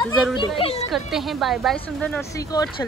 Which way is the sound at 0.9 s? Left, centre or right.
Centre.